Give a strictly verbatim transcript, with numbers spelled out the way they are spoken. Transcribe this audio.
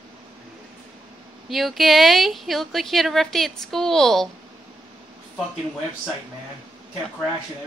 You okay? You look like you had a rough day at school. Fucking website, man. Kept crashing.